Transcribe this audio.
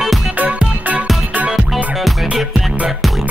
Work it never.